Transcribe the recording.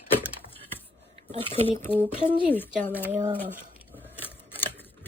아, 그리고 편집 있잖아요.